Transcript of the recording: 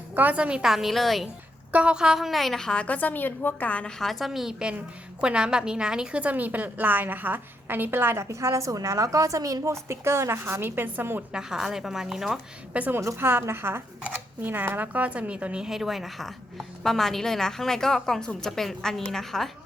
ก็จะมีตามนี้เลย ก็คร่าวๆข้างในนะคะ ก็จะมีเป็นพวกการ์ดนะคะ จะมีเป็นขวดน้ำแบบนี้นะ อันนี้คือจะมีเป็นลายนะคะ อันนี้เป็นลายดาบพิฆาตอสูรนะ แล้วก็จะมีพวกสติกเกอร์นะคะ มีเป็นสมุดนะคะ อะไรประมาณนี้เนาะ เป็นสมุดรูปภาพนะคะ นี่นะ แล้วก็จะมีตัวนี้ให้ด้วยนะคะ ประมาณนี้เลยนะ ข้างในก็กล่องสุ่มจะเป็นอันนี้นะคะ